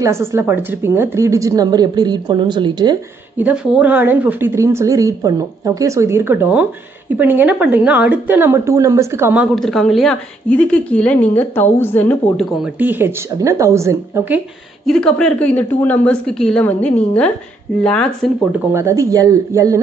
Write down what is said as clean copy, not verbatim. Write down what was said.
கிளாஸஸில் படிச்சிருப்பீங்க 3 digit number எப்படி read பண்ணணும்னு சொல்லிட்டு. இதை 453ன்னு சொல்லி ரீட் பண்ணும். ஓகே, ஸோ இது இருக்கட்டும். இப்போ நீங்கள் என்ன பண்ணுறீங்கன்னா அடுத்த நம்ம 2 நம்பர்ஸ்க்கு கமா கொடுத்துருக்காங்க இல்லையா, இதுக்கு கீழே நீங்கள் 1000ன்னு போட்டுக்கோங்க. TH அப்படின்னா 1000. ஓகே, இதுக்கப்புறம் இருக்க இந்த 2 நம்பர்ஸ்க்கு கீழே வந்து நீங்கள் லேக்ஸ்ன்னு போட்டுக்கோங்க. அதாவது எல்லுன்னு.